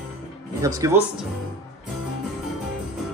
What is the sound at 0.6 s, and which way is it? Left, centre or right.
Speech, centre.